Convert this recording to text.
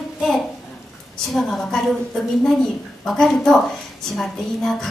って手話が分かると、みんなに分かると、手話っていいな。